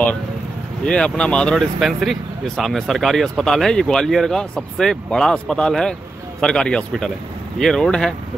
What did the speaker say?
और ये है अपना माधुरा डिस्पेंसरी, ये सामने सरकारी अस्पताल है। ये ग्वालियर का सबसे बड़ा अस्पताल है, सरकारी हॉस्पिटल है। ये रोड है।